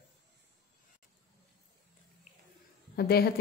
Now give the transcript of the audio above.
അദ്ദേഹത്തിന്റെ.